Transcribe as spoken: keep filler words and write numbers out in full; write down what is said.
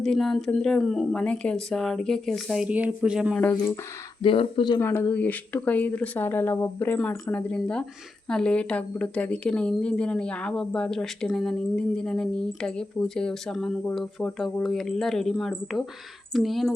ದಿನ ಅಂತಂದರೆ ಮನೆ ಕೆಲಸ, ಅಡುಗೆ ಕೆಲಸ, ಹಿರಿಯರ ಪೂಜೆ ಮಾಡೋದು, ದೇವ್ರ ಪೂಜೆ ಮಾಡೋದು, ಎಷ್ಟು ಕೈ ಇದ್ದರೂ ಸಾಲಲ್ಲ. ಒಬ್ಬರೇ ಮಾಡ್ಕೊಳೋದ್ರಿಂದ ಲೇಟ್ ಆಗಿಬಿಡುತ್ತೆ. ಅದಕ್ಕೆ ನಾನು ಹಿಂದಿನ ದಿನವೇ ಯಾವ ಹಬ್ಬ ಆದರೂ ಅಷ್ಟೇ, ನಾನು ಹಿಂದಿನ ದಿನವೇ ನೀಟಾಗಿ ಪೂಜೆ ಸಾಮಾನುಗಳು, ಫೋಟೋಗಳು ಎಲ್ಲ ರೆಡಿ ಮಾಡಿಬಿಟ್ಟು ಇನ್ನೇನು.